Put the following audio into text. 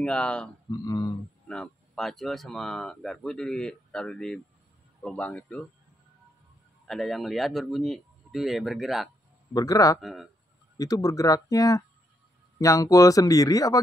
Meninggal. Nah, pacul sama garpu itu ditaruh di lubang itu. Ada yang lihat berbunyi, itu ya bergerak. Bergerak? Itu bergeraknya nyangkul sendiri apa?